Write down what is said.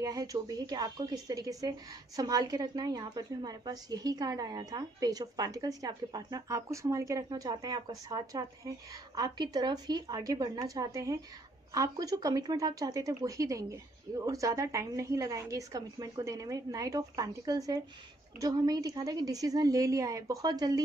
है जो भी है कि आपको किस तरीके से संभाल के रखना है। यहाँ पर भी हमारे पास यही कार्ड आया था, page of pentacles, कि आपके पार्टनर आपको संभाल के रखना चाहते हैं, आपका साथ चाहते हैं, आपकी तरफ ही आगे बढ़ना चाहते हैं, आपको जो कमिटमेंट आप चाहते थे वही देंगे और ज़्यादा टाइम नहीं लगाएंगे इस कमिटमेंट को देने में। Night of pentacles है जो हमें ये दिखाता है कि डिसीज़न ले लिया है, बहुत जल्दी।